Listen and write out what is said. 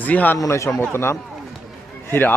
জিহান মনে হয় সম্ভবত নাম, হীরা।